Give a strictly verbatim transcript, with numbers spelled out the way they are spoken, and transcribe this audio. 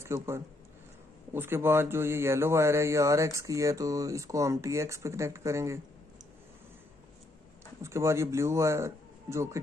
के ऊपर। उसके बाद जो ये येलो वायर है ये are x की है, तो इसको हम टी एक्स पे कनेक्ट करेंगे। उसके बाद ये ब्लू वायर जो कि।